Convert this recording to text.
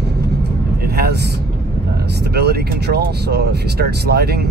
It has stability control, so if you start sliding,